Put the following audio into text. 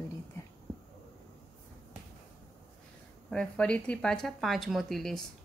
રીતે. હવે ફરીથી પાછા 5 મોતી લઈશ.